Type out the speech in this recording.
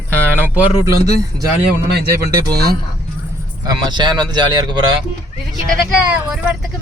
நம்ம போகிற ரூட்டில் வந்து ஜாலியாக ஒன்று என்ஜாய் பண்ணிட்டே போவோம். ஆமாம், ஷேன் வந்து ஜாலியாக இருக்க போகிறா. இது கிட்டத்தட்ட ஒரு வாரத்துக்கு.